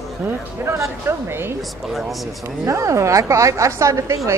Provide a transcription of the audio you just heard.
You're not allowed to film me. This behind the scenes video. No, I've signed a thing where.